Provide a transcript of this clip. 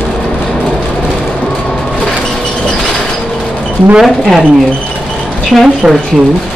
North Avenue. Transfer to